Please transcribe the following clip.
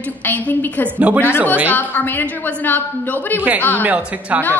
Do anything because nobody's none of us up. Our manager wasn't up. Nobody was up. You can't email TikTok at